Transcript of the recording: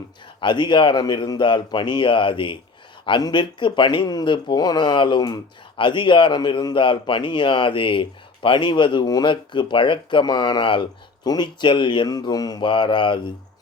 அதிகாரம் இருந்தால் பணியாதே. அன்பிற்கு பணிந்து போனாலும் அதிகாரம் இருந்தால் பணியாதே. பணிவது உனக்கு பழக்கமானால் துணிச்சல் என்றும் வாராது.